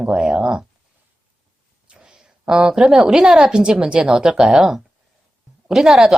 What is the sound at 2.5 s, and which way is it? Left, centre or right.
A woman's voice, centre.